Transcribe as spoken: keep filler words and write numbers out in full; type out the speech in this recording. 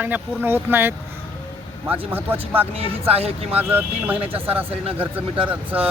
मागण्या पूर्ण होत नाहीत. माझी महत्त्वाची मागणी हीच आहे की माझं तीन महिन्याच्या सरासरीनं घरचं मीटरचं.